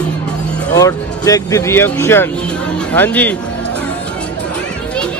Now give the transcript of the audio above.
और check the reaction. हाँ जी।